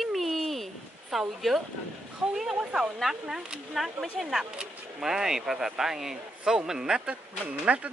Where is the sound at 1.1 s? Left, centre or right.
Centre.